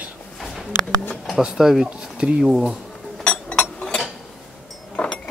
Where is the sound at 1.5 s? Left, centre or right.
Centre.